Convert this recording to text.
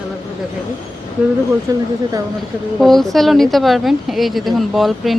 কালারগুলো দেখাই দিই। কেউ যদি হোলসেল নিতে চায় তাও আমাদের সাথে হোলসেলও নিতে পারবেন। এই যে দেখুন বল প্রিন্ট।